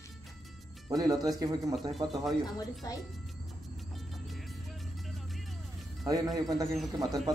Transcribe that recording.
Oli, la otra vez, ¿quién fue que mató a ese pato, Fabio? ¿Samuel está ahí? Fabio no se dio cuenta quién fue que mató al pato.